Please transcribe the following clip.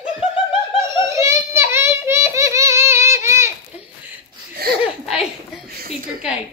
Hey, eat your cake.